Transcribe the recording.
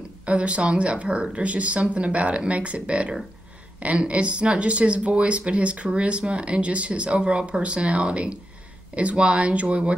Other songs I've heard. There's just something about it makes it better. And it's not just his voice, but his charisma and just his overall personality is why I enjoy watching.